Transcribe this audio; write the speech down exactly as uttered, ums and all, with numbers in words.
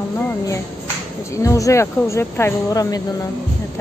Ино уже яка уже правилора медонанд.